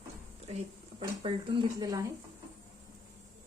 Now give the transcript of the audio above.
तर हे आपण पलटून घेतलेलं आहे.